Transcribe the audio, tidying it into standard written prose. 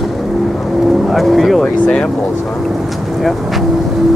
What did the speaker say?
I feel it. Free samples, huh? Yep.